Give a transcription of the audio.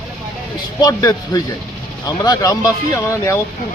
Spot death হয়ে যায়। আমরা গ্রামবাসী, আমরা নিয়ামতপুর।